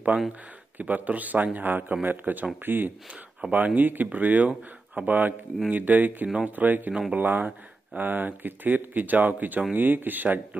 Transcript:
Pang ki batur san ha kamet ka jong phi habangi ki breu haba ngidei ki nong trei ki nong bala ki thit ki jaw ki jongi ki shaj.